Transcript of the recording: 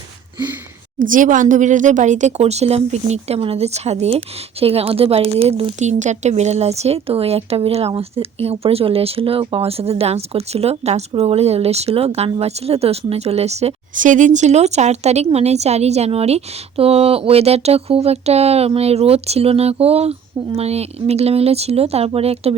যে বান্ধবীদের বাড়িতে করছিলাম পিকনিকটা, মানে ওদের ছাদে, সেখানে ওদের বাড়িতে দু তিন চারটে বিড়াল আছে। তো ওই একটা বিড়াল আমার সাথে উপরে চলে এসেছিলো, আমার সাথে ডান্স করছিলো, ডান্স করবো বলে চলে এসেছিলো, গান বাজছিলো তো শুনে চলে এসেছে। সেদিন ছিল 4 তারিখ, মানে 4ই জানুয়ারি। তো ওয়েদারটা খুব একটা মানে রোদ ছিল না কো, মানে মেঘলা মেঘলা ছিল। তারপরে একটা।